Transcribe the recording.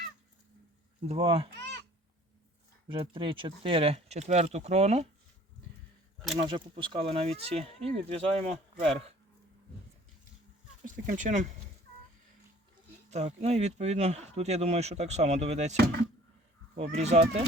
Два, вже три, чотири, четверту крону. Вона вже попускала навіть ці. І відрізаємо верх. Ось таким чином. Так, ну і відповідно тут, я думаю, що так само доведеться обрізати.